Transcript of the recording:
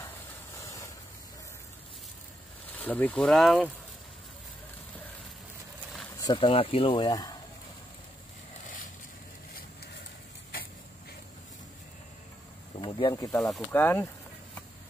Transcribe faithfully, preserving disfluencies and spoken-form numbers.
Lebih kurang setengah kilo ya. Kemudian kita lakukan.